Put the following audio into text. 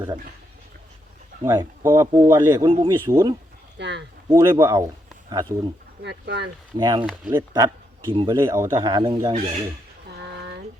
ซั่น ห่วยเพราะว่าปูว่าเลขมันบ่มีศูนย์ จ้า ปูเลยบ่เอา50 งวดก่อน แม่นเลยตัดทิ่มไปเลยเอาแต่หาหนึ่งอย่างเดียวเลย สาม